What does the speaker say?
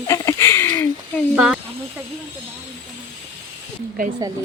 Guys, ಅಲ್ಲಿ.